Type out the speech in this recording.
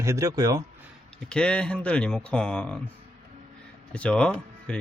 해드렸고요. 이렇게 핸들 리모컨 되죠.